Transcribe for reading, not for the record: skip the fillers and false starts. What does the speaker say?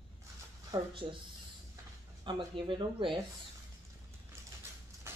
Purchase. I'm gonna give it a rest.